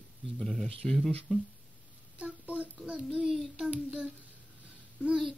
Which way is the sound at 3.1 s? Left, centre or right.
Centre.